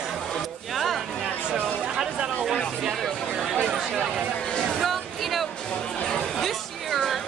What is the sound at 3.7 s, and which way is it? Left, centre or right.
Speech, centre.